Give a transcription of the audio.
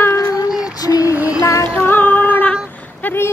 लगौणा।